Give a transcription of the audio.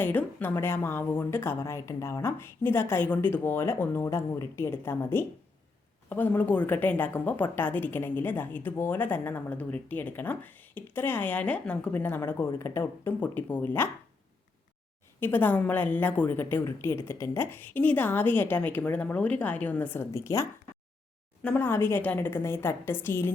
സൈഡും നമ്മുടെ ആ മാവ് കൊണ്ട് കവറായിട്ടുണ്ടാവണം. ഇനി ഇതാ കൈകൊണ്ട് ഇതുപോലെ ഒന്നുകൂടെ അങ്ങ് ഉരുട്ടിയെടുത്താൽ മതി. അപ്പോൾ നമ്മൾ കൊഴുക്കട്ട ഉണ്ടാക്കുമ്പോൾ പൊട്ടാതിരിക്കണമെങ്കിൽ ഇതാ ഇതുപോലെ തന്നെ നമ്മളത് ഉരുട്ടിയെടുക്കണം. ഇത്ര ആയാൽ നമുക്ക് പിന്നെ നമ്മുടെ കൊഴുക്കട്ട ഒട്ടും പൊട്ടിപ്പോവില്ല. ഇപ്പോൾ ഇതാ നമ്മളെല്ലാ കൊഴുക്കട്ടയും ഉരുട്ടിയെടുത്തിട്ടുണ്ട്. ഇനി ഇത് ആവി കയറ്റാൻ വെക്കുമ്പോൾ നമ്മൾ ഒരു കാര്യം ഒന്ന് ശ്രദ്ധിക്കുക. നമ്മൾ ആവി കയറ്റാൻ എടുക്കുന്ന ഈ തട്ട് സ്റ്റീലിന്റെ